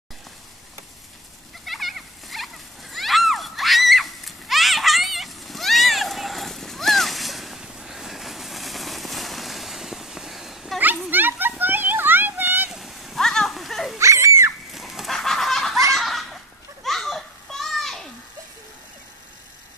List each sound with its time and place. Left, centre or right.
1.7 s splash: centre
11.1 s a sound: right
12.7 s dog: centre
13.9 s dog: right
14.7 s fowl: centre
15.1 s chicken: centre
15.9 s a sound: centre
16.8 s children playing: centre